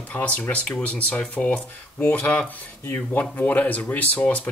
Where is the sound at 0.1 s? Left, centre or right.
Left.